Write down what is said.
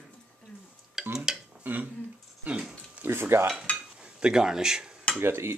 We forgot the garnish. We got to eat.